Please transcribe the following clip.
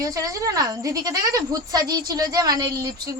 ছেড়েছিল না, দিদিকে দেখেছো ভূত সাজিয়েছিল যে, মানে লিপস্টিক।